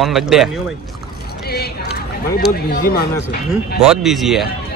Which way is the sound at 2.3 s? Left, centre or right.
Left.